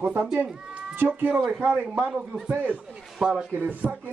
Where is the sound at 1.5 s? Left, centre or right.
Right.